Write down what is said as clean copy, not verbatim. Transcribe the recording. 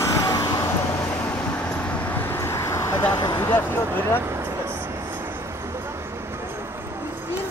আচ্ছা, ঘুরে আসি, ও ধরে রাখ।